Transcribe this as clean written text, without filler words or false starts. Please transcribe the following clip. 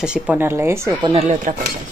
Sé si ponerle ese o ponerle otra cosa.